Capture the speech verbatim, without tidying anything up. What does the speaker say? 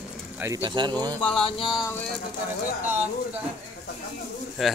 Ari di pasar gunung kumaha? Balanya we beberebetan.